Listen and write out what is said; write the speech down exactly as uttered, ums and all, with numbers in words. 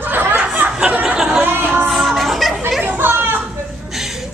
I feel loved.